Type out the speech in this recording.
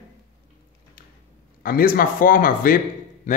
A mesma forma, V, né?